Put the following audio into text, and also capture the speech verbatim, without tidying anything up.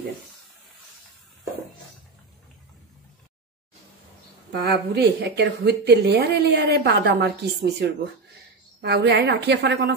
বাবুরে একের হইতে লেয়ারে লেয়ারে বাদাম আর কিশমিশ উঠবো। বাবুরে আই রাখিয়া ফারে কোনো।